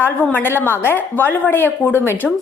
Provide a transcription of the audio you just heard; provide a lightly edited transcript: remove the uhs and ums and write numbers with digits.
தாழ்வு மண்டலமாக வலுவடையக்கூடும் என்றும்.